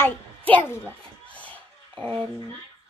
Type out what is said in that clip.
I really love.